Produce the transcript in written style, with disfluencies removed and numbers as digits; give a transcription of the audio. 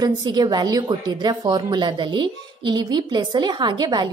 ಗೆ ವ್ಯಾಲ್ಯೂ ಕೊಟ್ಟಿದ್ರೆ ಫಾರ್ಮುಲಾದಲ್ಲಿ ಇಲ್ಲಿ ವಿ ಪ್ಲೇಸ್ ಅಲ್ಲಿ ಹಾಗೆ ವ್ಯಾಲ್ಯೂ.